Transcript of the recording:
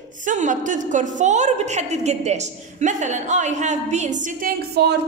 ثم بتذكر for وبتحدد قديش. مثلا I have been sitting for.